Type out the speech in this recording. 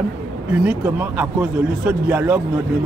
Uniquement à cause de lui, ce dialogue ne